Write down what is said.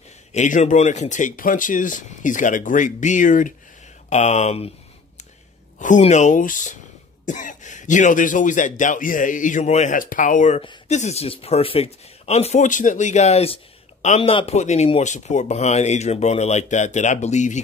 Adrien Broner can take punches. He's got a great beard. Who knows? You know, there's always that doubt. Yeah, Adrien Broner has power. This is just perfect. Unfortunately, guys, I'm not putting any more support behind Adrien Broner like that, that I believe he